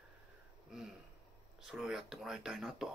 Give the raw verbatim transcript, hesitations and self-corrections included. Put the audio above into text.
うん、それをやってもらいたいなとは。